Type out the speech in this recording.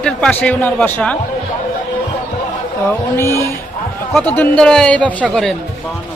এর পাশে ওনার বাসা। তো উনি কতদিন ধরে এই ব্যবসা করেন?